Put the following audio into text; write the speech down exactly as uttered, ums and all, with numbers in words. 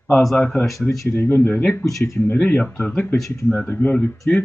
Bazı arkadaşları içeriye göndererek bu çekimleri yaptırdık ve çekimlerde gördük ki